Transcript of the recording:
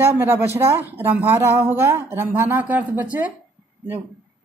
मेरा बछड़ा रंभा रहा होगा। रंभाना का अर्थ बच्चे।